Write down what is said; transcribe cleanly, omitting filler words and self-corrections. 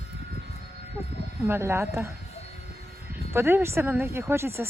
Малята. Подивишся на них і хочеться.